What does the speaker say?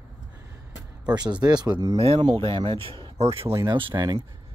Versus this with minimal damage, virtually no staining.